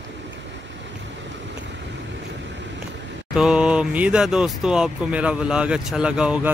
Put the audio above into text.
तो उम्मीद है दोस्तों आपको मेरा व्लॉग अच्छा लगा होगा।